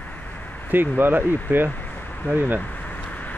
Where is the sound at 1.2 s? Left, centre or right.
Left.